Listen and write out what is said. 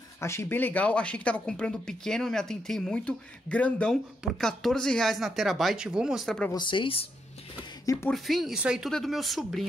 Achei bem legal, achei que tava comprando pequeno, me atentei muito. Grandão, por R$14 na Terabyte, vou mostrar pra vocês. E por fim, isso aí tudo é do meu sobrinho.